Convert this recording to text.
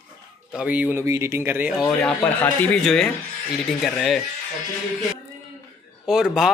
तो अभी उन्होंने भी एडिटिंग कर रहे हैं और यहाँ पर हाथी भी जो है एडिटिंग कर रहे हैं। और।